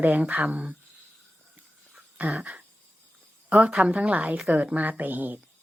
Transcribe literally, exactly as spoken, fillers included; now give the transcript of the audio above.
ดงธรรม อ่า เพราะธรรมทั้งหลายเกิดมาแต่เหตุ